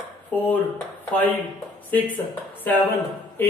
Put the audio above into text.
4 5 6 7।